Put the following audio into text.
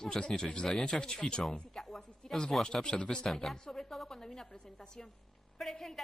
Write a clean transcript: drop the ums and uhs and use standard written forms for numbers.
Uczestniczyć w zajęciach, ćwiczą, zwłaszcza przed występem.